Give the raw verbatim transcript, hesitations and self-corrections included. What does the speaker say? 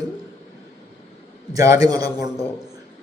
ജാതി മതം കൊണ്ടോ.